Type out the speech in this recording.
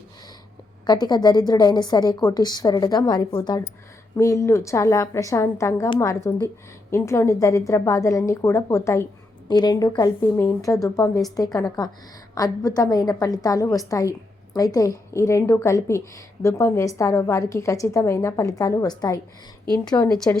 కటిక దరిద్రుడైనా సరే కోటీశ్వరుడిగా మారిపోతాడు. మీ ఇల్లు చాలా ప్రశాంతంగా మారుతుంది. ఇంట్లోని దరిద్ర బాధలన్నీ కూడా పోతాయి. ఈ రెండు కలిపి మీ ఇంట్లో ధూపం వేస్తే కనుక అద్భుతమైన ఫలితాలు వస్తాయి. అయితే ఈ రెండు కలిపి ధూపం వేస్తారో వారికి ఖచ్చితమైన ఫలితాలు వస్తాయి. ఇంట్లోని చెడు.